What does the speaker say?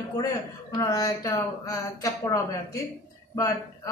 করে ওনারা একটা ক্যাপ পরাবে আর কি। বাট।